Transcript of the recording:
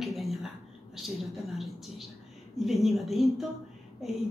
Che vegna là la sera a tornare in cesa. I vegniva dentro e i